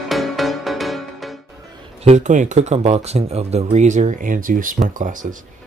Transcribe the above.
So this is going a quick unboxing of the Razer Anzu smart glasses.